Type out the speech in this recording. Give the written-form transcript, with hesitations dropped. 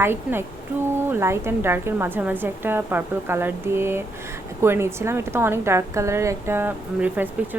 Light না, একটু light and ডার্কের মাঝামাঝি একটা পার্পল কালার দিয়ে করে নিয়েছিলাম। এটা তো অনেক ডার্ক কালারের একটা রেফারেন্স পিকচার।